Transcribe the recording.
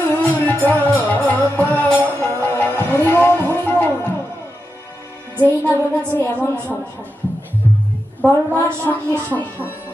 হরিবল হরিবল। যেই না বলেছে এমন সময় বলবার সঙ্গে সঙ্গে।